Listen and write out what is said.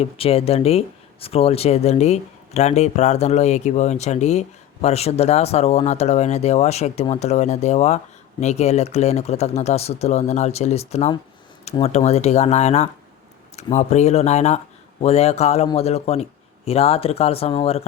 Skip చేయొద్దండి, scroll చేయొద్దండి. రండి, ప్రార్థనలో ఏకీభవించండి. పరిశుద్ధుడా, సర్వోన్నతుడైన దేవా, శక్తిమంతుడైన దేవా, నీకే లెక్కలేని కృతజ్ఞతాస్తుతులు వందనాలు చెల్లిస్తున్నాం. మొట్టమొదటిగా నాయన, మా ప్రియులు నాయన ఉదయకాలం మొదలుకొని ఈ రాత్రికాల సమయం వరకు.